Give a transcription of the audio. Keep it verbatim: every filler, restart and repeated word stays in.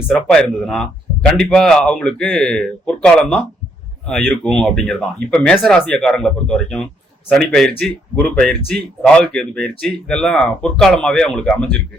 சிறப்பா இருந்ததுன்னா கண்டிப்பா அவங்களுக்கு பொற்காலம் தான் இருக்கும் அப்படிங்கிறது தான். இப்ப மேசராசியக்காரங்களை பொறுத்த வரைக்கும் சனி பயிற்சி, குரு பயிற்சி, ராகு கேது பயிற்சி இதெல்லாம் பொற்காலமாவே அவங்களுக்கு அமைஞ்சிருக்கு.